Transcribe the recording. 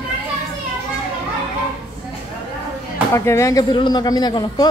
Para que vean que Pirulo no camina con los codos.